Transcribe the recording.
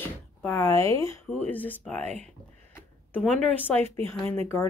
By, who is this by? The Wondrous Life Behind the Garden.